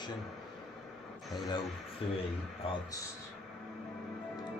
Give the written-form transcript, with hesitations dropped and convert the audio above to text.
Halo 3 odds.